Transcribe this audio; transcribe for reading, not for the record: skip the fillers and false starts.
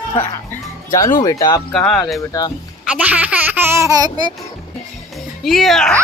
जानू बेटा आप कहाँ आ गए बेटा?